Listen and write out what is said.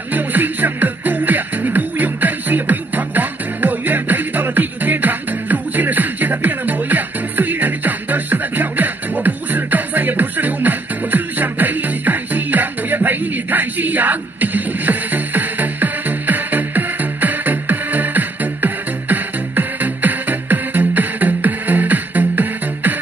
我心上的姑娘，你不用担心，也不用彷徨，我愿陪你到了地久天长。如今的世界它变了模样，虽然你长得实在漂亮，我不是高三也不是流氓，我只想陪你一起看夕阳，我愿陪你看夕阳。